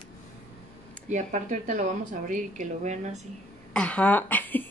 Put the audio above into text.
Y aparte ahorita lo vamos a abrir y que lo vean así. Ajá.